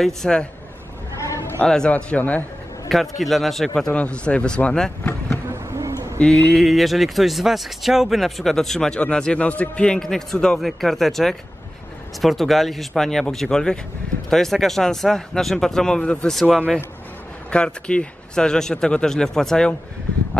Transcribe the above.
Kolejce, ale załatwione. Kartki dla naszych patronów zostały wysłane. I jeżeli ktoś z Was chciałby na przykład otrzymać od nas jedną z tych pięknych, cudownych karteczek z Portugalii, Hiszpanii albo gdziekolwiek, to jest taka szansa. Naszym patronom wysyłamy kartki, w zależności od tego też, ile wpłacają.